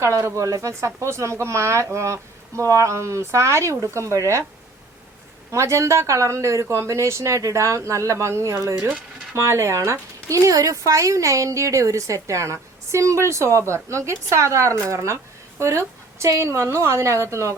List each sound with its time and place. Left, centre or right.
0.0 s speech: right
5.5 s speech: right